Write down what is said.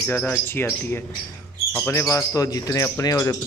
ज़्यादा अच्छी आती है। अपने पास तो जितने अपने और।